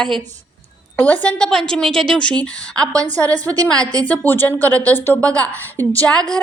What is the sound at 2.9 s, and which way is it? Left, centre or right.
Speech, right.